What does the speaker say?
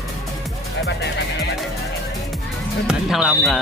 Đánh Thăng Long.